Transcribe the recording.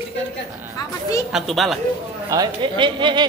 Apa sih? Hantu balak.